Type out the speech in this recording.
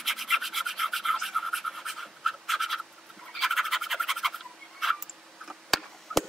(no speech)